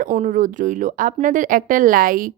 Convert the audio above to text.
অনুরোধ রইল। আপনাদের একটা লাইক।